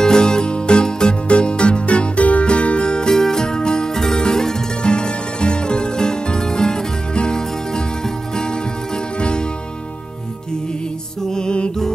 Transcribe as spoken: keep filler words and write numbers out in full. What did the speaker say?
Iti sungdu.